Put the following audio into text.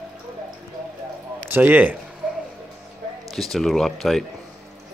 So yeah, just a little update.